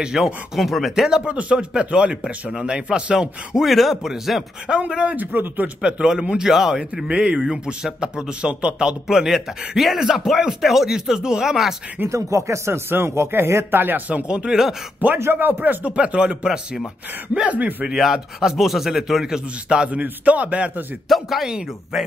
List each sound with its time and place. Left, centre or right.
0.2 s speech: centre
4.6 s speech: centre
5.8 s a man's voice: centre
12.1 s speech: right
13.7 s speech: right; by 14.8 s centre
15.1 s speech: right; by 16.8 s centre
17.3 s speech: right
17.8 s speech: centre; by 20.8 s right
21.1 s a man's voice: centre